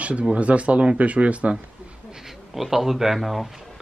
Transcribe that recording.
شت بوو 1000 ساڵ لەمە پێش و ئێستا. بۆ تازە دایاناوە.